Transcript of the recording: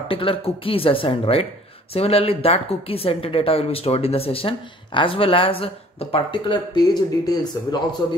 Particular cookie is assigned, right? Similarly, that cookie sent data will be stored in the session, as well as the particular page details will also be